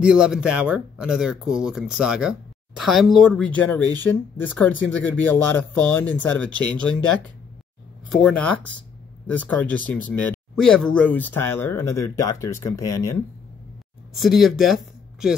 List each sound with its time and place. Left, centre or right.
0.0 s speech: centre
14.1 s speech: centre